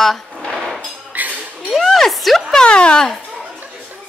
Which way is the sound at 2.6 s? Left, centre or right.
Left.